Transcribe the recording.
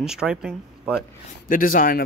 Pinstriping, but the design of